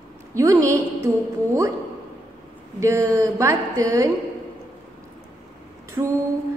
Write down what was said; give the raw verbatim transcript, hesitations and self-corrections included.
You need to put the button through.